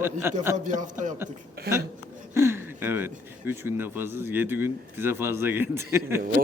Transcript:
İlk defa bir hafta yaptık. Evet. 3 günden fazla, 7 gün bize fazla geldi. Şimdi.